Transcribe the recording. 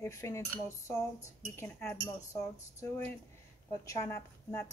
If it needs more salt, you can add more salt to it, but try not.